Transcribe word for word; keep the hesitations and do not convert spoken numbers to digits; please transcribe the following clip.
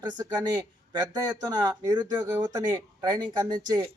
కానీ పెద్ద ఎత్తున నిరుద్యోగ యువతని ట్రైనింగ్ అందించి.